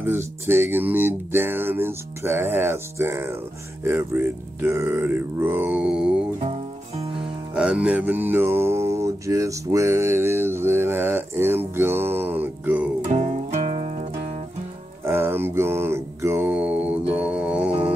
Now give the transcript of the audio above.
Is taking me down its path, down every dirty road. I never know just where it is that I am gonna go. I'm gonna go, Lord.